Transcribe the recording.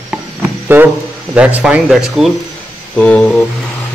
तो that's fine, that's cool. तो।